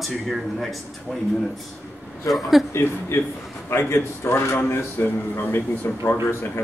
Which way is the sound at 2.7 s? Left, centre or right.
Left.